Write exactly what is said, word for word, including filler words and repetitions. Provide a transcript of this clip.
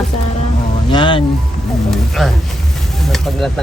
Sarah. Oh, yan. Mm. Paglatang.